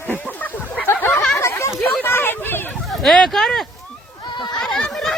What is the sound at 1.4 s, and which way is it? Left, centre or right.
Chatter, left.